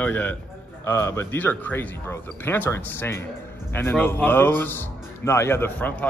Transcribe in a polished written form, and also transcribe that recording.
Yet. But these are crazy, bro. The pants are insane. And then the lows. Nah, yeah, the front pocket.